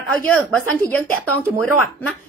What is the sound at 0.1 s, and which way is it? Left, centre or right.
Speech, centre.